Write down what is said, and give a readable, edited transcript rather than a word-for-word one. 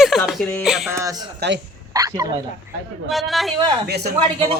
चालू केले आता काय शिजवायला, काय शिजवायला? नाही वा. बेसन. वाडग्याने.